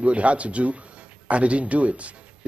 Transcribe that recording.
What they had to do, and they didn't do it.